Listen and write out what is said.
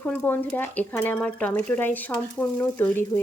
দেখুন বন্ধুরা, এখানে আমার টমেটো রাইস সম্পূর্ণ তৈরি হয়ে।